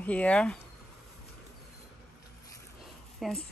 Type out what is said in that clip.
Here. Więc.